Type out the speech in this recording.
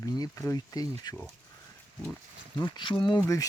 Ні пройти нічого. Ну чому ви